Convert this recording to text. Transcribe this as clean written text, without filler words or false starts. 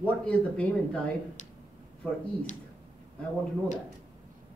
What is the payment type for East? I want to know that.